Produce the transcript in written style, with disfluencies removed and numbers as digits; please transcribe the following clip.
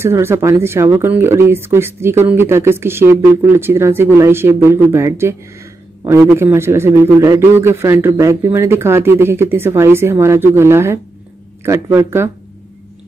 थोड़ा सा पानी से शावर करूंगी और इसको इस्त्री करूंगी ताकि इसकी शेप बिल्कुल अच्छी तरह से गोलाई शेप बिल्कुल बैठ जाए। और ये देखें माशाल्लाह से बिल्कुल रेडी हो गया। फ्रंट और बैक भी मैंने दिखा दी। देखें कितनी सफाई से हमारा जो गला है कट वर्क का।